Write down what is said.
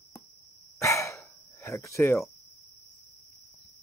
Exhale.